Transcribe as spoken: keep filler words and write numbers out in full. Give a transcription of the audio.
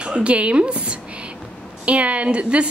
Games. And this